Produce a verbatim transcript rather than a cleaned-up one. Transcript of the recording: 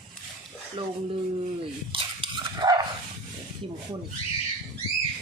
ลงเลย ชิมคน